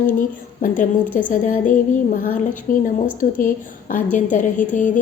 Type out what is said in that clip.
మంత్రమూర్త సదా దేవి మహాలక్ష్మి నమోస్తుతే. ఆద్యంతరహితే.